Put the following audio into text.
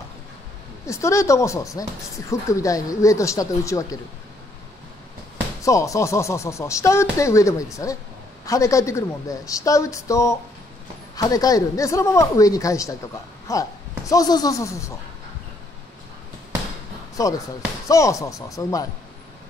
でストレートもそうですね。フックみたいに上と下と打ち分ける。そうそうそうそうそうそう。下打って上でもいいですよね。跳ね返ってくるもんで、下打つと跳ね返るんで、そのまま上に返したりとか。はい。そうそうそうそうそうそう。そうです、そうです。そうそうそうそう、うまい。